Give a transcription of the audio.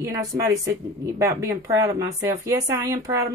Somebody said about being proud of myself. Yes, I am proud of